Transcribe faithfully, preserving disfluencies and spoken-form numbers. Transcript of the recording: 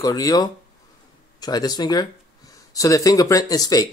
Real. Try this finger. So the fingerprint is fake.